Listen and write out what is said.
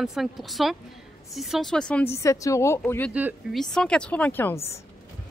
25%, 677 € au lieu de 895.